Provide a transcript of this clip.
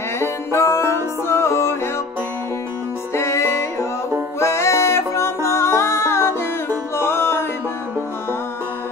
And also helped him stay away from the unemployment line.